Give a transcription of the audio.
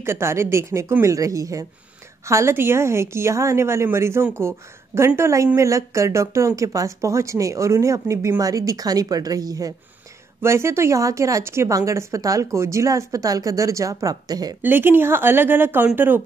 कतारें देखने को मिल रही है। हालत यह है कि यहाँ आने वाले मरीजों को घंटों लाइन में लगकर डॉक्टरों के पास पहुंचने और उन्हें अपनी बीमारी दिखानी पड़ रही है। वैसे तो यहाँ के राजकीय बांगड़ अस्पताल को जिला अस्पताल का दर्जा प्राप्त है, लेकिन यहाँ अलग अलग काउंटरों।